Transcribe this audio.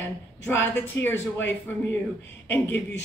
Dry the tears away from you and give you